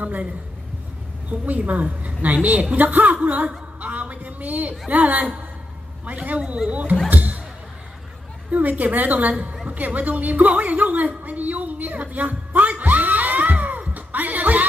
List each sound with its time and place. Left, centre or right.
0.0 s a woman's voice: right
1.3 s a woman's voice: right
7.1 s music: right
8.5 s a woman's voice: right
9.7 s a sound: right